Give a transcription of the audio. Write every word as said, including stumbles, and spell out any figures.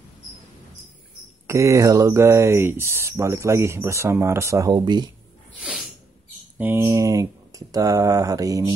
Oke, halo guys, balik lagi bersama Arsa Hobi. Nih kita hari ini.